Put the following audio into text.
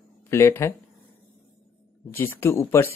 Plate है जिसके ऊपर से।